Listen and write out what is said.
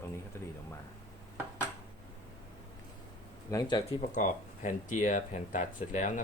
ตรงนี้ก็จะดีดออกมา หลังจากที่ประกอบแผ่นเจียแผ่นตัดเสร็จแล้วนะ